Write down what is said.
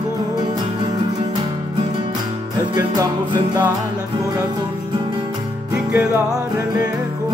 Es que estamos en Dallas, corazón, y queda re lejos.